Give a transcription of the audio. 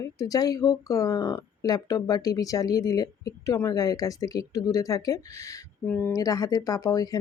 তো যাই হোক, ল্যাপটপ বা টিভি চালিয়ে দিলে একটু আমার গায়ের কাছ থেকে একটু দূরে থাকে। রাহাতের পাপাও এখানে।